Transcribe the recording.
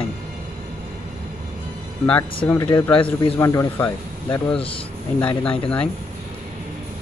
Maximum retail price rupees 125. That was in 1999.